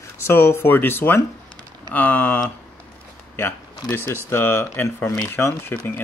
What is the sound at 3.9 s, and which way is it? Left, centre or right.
Speech, left.